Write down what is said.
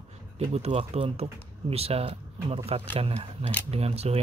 Dia butuh waktu untuk bisa merekatkannya. Nah, dengan suhu.